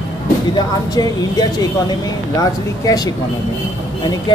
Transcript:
कित्याक आमचे इंडियाची economy largely cash economy आनी.